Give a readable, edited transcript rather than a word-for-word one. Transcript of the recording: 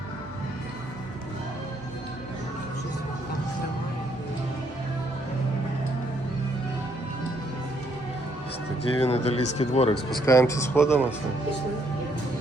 Щось там тримає. Тоді він італійський дворик. Спускаємося сходами. Пішли.